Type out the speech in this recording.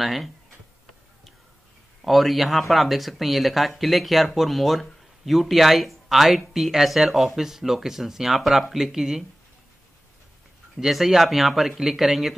है। और यहाँ पर आप देख सकते हैं ये लिखा है click here for more UTIITSL office locations। यहाँ पर आप क्लिक कीजिए। जैसे ही आप यहाँ पर क्लिक करेंगे तो